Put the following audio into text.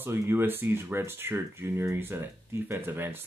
Also, USC's redshirt junior, he's a defensive end.